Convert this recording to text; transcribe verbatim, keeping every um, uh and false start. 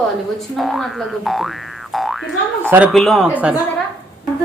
వచ్చిన వాళ్ళని అట్లా దొబ్బుతున్నారు. సరే, పిలువ ఒకసారి.